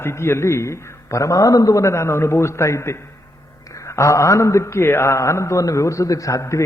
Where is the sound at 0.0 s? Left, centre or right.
Left.